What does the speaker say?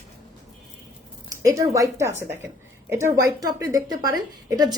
এটার হোয়াইটটা আছে দেখেন, এটার হোয়াইটটা আপনি দেখতে পারেন। এটা।